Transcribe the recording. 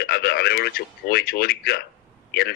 അവരോട് പോയി ചോദിക്കുക.